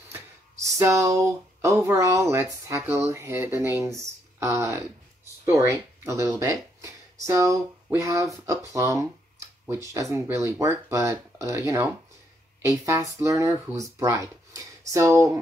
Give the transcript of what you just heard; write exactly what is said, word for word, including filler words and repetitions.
So overall, let's tackle the name's uh, story a little bit. So we have a plum, which doesn't really work, but uh, you know, a fast learner who's bright. So